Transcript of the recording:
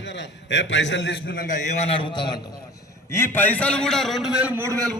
ఏ పైసలు తీసుకున్నాక ఏమని అడుగుతామంటాం. ఈ పైసలు కూడా 2000 3000.